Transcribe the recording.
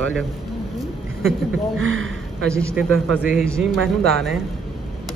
Olha. Muito bom. A gente tenta fazer regime, mas não dá, né?